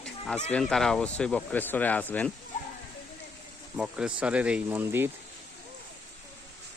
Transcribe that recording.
আসবেন তারা অবশ্যই বক্রেশ্বরে আসবেন। বক্রেশ্বরের এই মন্দির।